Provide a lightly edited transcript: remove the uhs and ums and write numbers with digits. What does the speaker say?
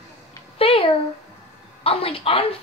Fair? Unlike unfair.